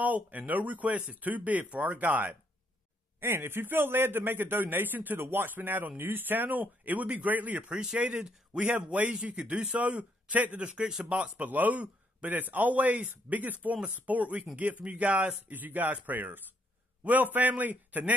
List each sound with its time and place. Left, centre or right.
0.0 s a man's voice: right
3.2 s a man's voice: right
7.7 s speech: centre
9.8 s a man's voice: right
10.8 s speech: centre
11.1 s a man's voice: right